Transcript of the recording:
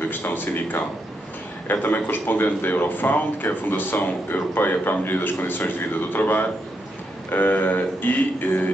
Da questão sindical. É também correspondente da Eurofound, que é a Fundação Europeia para a Melhoria das Condições de Vida do Trabalho, e